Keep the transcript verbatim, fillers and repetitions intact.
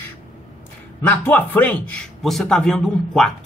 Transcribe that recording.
Na tua frente, você está vendo um quatro.